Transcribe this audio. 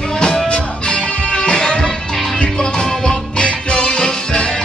Keep on walking, don't look back.